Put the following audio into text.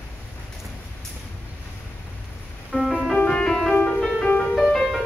(no speech)